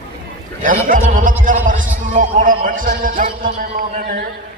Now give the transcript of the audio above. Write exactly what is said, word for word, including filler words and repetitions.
ఎంతటి విపత్కర పరిస్థితుల్లో కూడా మనిషి అయితే చంపుతామేమో కానీ.